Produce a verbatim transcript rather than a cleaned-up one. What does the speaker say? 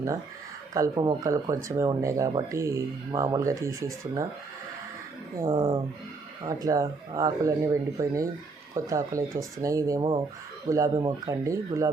కలుపు మొక్కలు కొంచెమే ఉన్నాయి కాబట్టి మామూలుగా తీసేస్తున్నా. అట్లా ఆకులన్నీ ఎండిపోయినాయి, కొత్త ఆకులు అయితే వస్తున్నాయి. ఇదేమో గులాబీ మొక్క అండి. గులాబీ.